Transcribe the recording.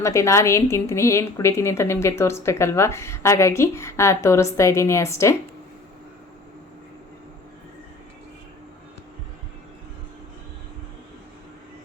ಮತ್ತು ನಾನು ಏನು ತಿಂತೀನಿ, ಏನು ಕುಡಿತೀನಿ ಅಂತ ನಿಮಗೆ ತೋರಿಸ್ಬೇಕಲ್ವ, ಹಾಗಾಗಿ ತೋರಿಸ್ತಾ ಇದ್ದೀನಿ ಅಷ್ಟೇ.